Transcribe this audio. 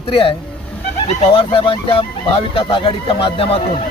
खात्री आहे की पवारसाहेबांच्या महाविकास आघाडीच्या माध्यमातून.